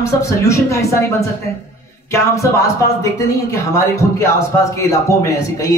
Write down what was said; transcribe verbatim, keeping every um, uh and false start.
हम सब सोल्यूशन का हिस्सा नहीं बन सकते हैं? क्या हम सब आसपास देखते नहीं है कि हमारे खुद के आसपास के इलाकों में ऐसे कई